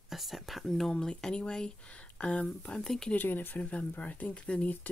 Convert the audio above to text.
a set pattern normally anyway, but I'm thinking of doing it for November. I think there needs to